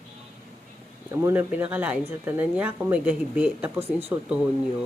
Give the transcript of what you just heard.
Amo na pinakalain sa tanan niya kung may gahibi tapos insultuhon nyo.